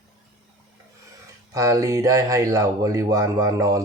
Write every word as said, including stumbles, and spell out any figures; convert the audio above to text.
พาลีได้ให้เหล่าบริวารวานร